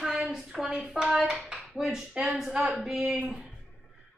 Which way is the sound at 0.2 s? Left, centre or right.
Centre.